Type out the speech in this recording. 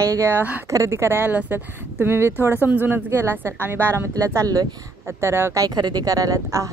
खरेदी करायला आलो असेल, तुम्ही बी थोडं समजूनच गेला असेल आम्ही बारामतीला चाललो आहे तर काय खरेदी करायला.